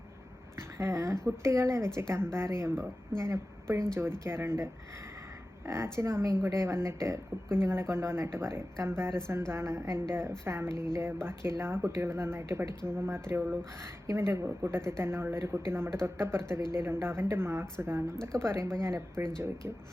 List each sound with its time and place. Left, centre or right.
0.8 s a woman's voice: right